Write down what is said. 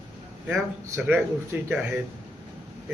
या सगळ्या गोष्टी ज्या आहेत.